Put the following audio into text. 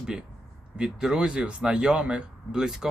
Від друзів, знайомих, близького.